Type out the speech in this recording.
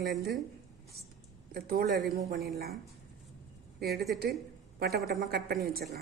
இந்த தோலை ரிமூவ் பண்ணிடலாம். இதை எடுத்துட்டு வட்ட வட்டமாக கட் பண்ணி வச்சிடலாம்.